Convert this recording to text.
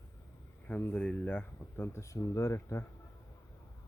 আলহামদুলিল্লাহ, অত্যন্ত সুন্দর একটা।